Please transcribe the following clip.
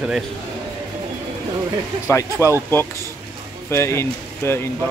At this. It's like 12 bucks, $13.